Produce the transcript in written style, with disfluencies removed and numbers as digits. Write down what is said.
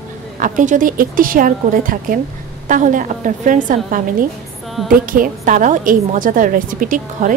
আপনি যদি একটি শেয়ার করে থাকেন তাহলে আপনার friends and family দেখে তারাও এই মজাদার রেসিপিটি ঘরে।